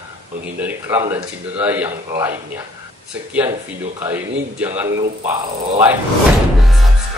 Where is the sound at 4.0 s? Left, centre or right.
Centre.